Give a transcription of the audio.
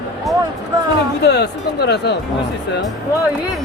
예쁘다. 손에 묻어요. 쓰던 거라서 묻을 수 있어요. 와, 위에.